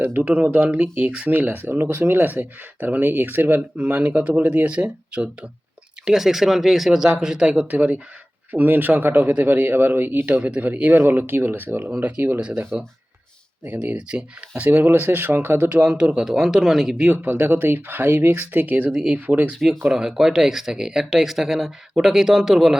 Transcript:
দুটোর মধ্যে only x মিল আছে, অন্য কিছু মিল আছে? তার মানে এক্সের মানে কত বলে দিয়েছে? 14। ঠিক আছে, এক্সের মান পেয়ে গেছি, এবার যা খুশি তাই করতে পারি, মেন সংখ্যাটাও পেতে পারি, আবার ওই ইটাও পেতে পারি। এবার বলো কি বলেছে, বলো ওনরা কি বলেছে, দেখো এখান দিয়ে দিচ্ছি। আচ্ছা, এবার বলেছে সংখ্যা দুটো অন্তর কত? অন্তর মানে কি? বিয়োগফল। দেখো তো এই 5x থেকে যদি এই 4x বিয়োগ করা হয় কয়টা এক্স থাকে? একটা এক্স থাকে না? ওটাকেই তো অন্তর বলা।